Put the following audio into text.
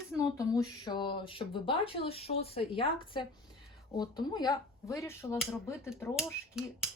Тому що, щоб ви бачили, що це, як це. От, тому я вирішила зробити трошки.